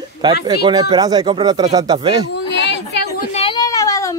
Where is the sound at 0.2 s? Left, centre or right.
Centre.